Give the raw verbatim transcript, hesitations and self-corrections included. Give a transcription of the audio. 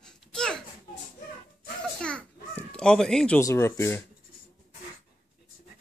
Yeah. Yeah. All the angels are up there.